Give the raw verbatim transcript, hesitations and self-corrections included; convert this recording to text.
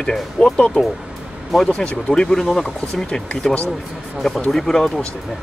て終わった後、前田選手がドリブルのなんかコツみたいに聞いてましたね。やっぱドリブラー同士でね。